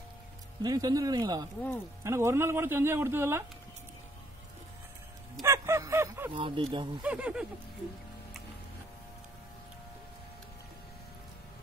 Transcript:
நீங்க செஞ்சிருக்கிறீங்களா? எனக்கு ஒரு நாள் கூட செஞ்சே கொடுத்ததில்ல. மாட்டிட்டோம்.